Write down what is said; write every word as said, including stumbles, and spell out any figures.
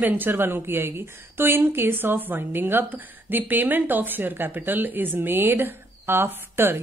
Debenture वालों की आएगी। तो in case of winding up the payment of share capital is made after।